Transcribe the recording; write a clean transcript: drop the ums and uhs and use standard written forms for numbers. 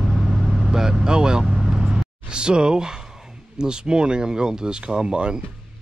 But oh well. So this morning I'm going through this combine.